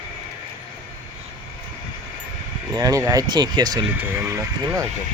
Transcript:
યાણી અહીંથી ખેંચી લીધું, એમ નક્કી ન કે.